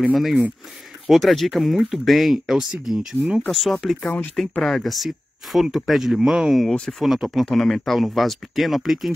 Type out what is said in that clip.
Problema nenhum. Outra dica muito bem é o seguinte: nunca só aplicar onde tem praga. Se for no teu pé de limão ou se for na tua planta ornamental, no vaso pequeno, aplique em